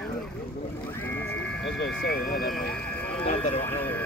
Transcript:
I was going to say, yeah, that might, not that I don't.